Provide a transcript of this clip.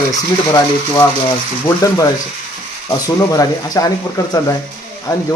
Cement भराले किंवा golden भराले, सोनं भराले, अशा अनेक प्रकार चालू आहे. आणि.